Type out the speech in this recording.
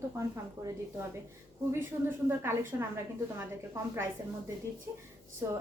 Confirm করে দিতে হবে। খুবই সুন্দর সুন্দর কালেকশন আমরা কিন্তু তোমাদেরকে কম প্রাইসের মধ্যে দিচ্ছি। সো।